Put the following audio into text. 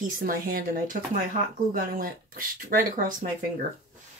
Piece in my hand, and I took my hot glue gun and went right across my finger.